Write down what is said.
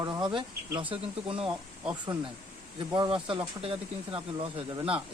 হবে, লসের কিন্তু কোনো অপশন নাই যে বড় বাচ্চা লক্ষ টাকাতে কিনছেন আপনি লস হয়ে যাবে না।